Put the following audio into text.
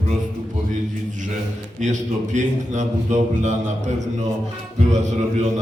Prostu powiedzieć, że jest to piękna budowla, na pewno była zrobiona.